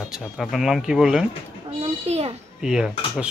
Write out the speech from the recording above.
আচ্ছা, তো আপনার নাম কি বললেন? আমার নাম পিয়া। পিয়া। তো।